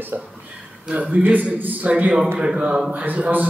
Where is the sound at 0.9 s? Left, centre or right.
Centre.